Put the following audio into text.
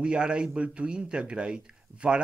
We are able to integrate